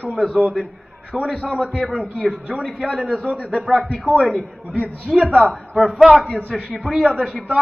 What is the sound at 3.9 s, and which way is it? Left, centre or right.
Speech, right.